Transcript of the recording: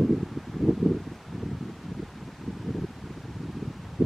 (no speech)